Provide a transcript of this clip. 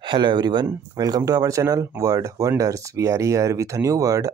Hello everyone, welcome to our channel Word Wonders. We are here with a new word.